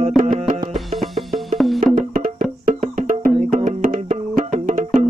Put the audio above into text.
(no speech)